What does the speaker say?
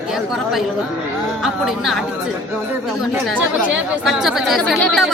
குறப்பயிலும் அப்படின்னு அடிச்சு இது பண்ணிட்டாங்க. பச்சை பச்சை. கெட்ட.